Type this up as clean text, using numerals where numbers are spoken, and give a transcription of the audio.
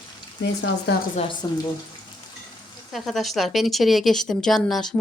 Neyse az daha kızarsın bu. Evet arkadaşlar, ben içeriye geçtim canlar.